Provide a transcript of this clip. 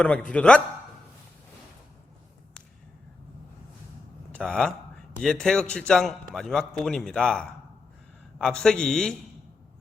걸음하게 뒤로 돌아. 자, 이제 태극 7장 마지막 부분입니다. 앞서기.